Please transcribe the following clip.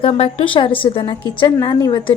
Welcome back to Sharu Sudhana Kitchen. ನಾನು ಇವತ್ತು